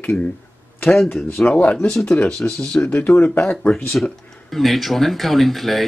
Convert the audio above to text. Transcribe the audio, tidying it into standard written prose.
Tendons. You know what? Listen to this. This is, they're doing it backwards. Natron and kaolin clay.